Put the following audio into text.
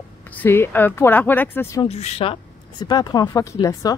C'est pour la relaxation du chat. C'est pas la première fois qu'il la sort.